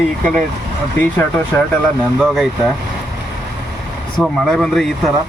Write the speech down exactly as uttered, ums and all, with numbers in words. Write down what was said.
ಈ ಕಡೆ T shirt, shirt ಎಲ್ಲ ನೆಂದೋಗೈತೆ. ಸೊ ಮಳೆ ಬಂದರೆ ಈ ಥರ.